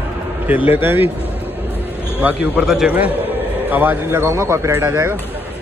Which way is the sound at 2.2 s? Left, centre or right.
Centre.